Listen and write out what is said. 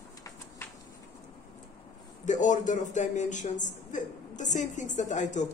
The order of dimensions, the same things that I talked.